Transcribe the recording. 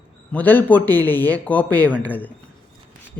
முதல் போட்டியிலேயே கோப்பையை வென்றது.